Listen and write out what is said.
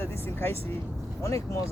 দিচ্ছেন, খাইছি, অনেক মজা।